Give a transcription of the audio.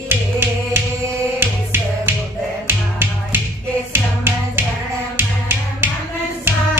उस गुडनाई के समझण में मन।